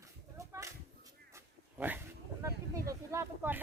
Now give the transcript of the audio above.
ไป สำหรับคลิปนี้ก็สิลาไปก่อน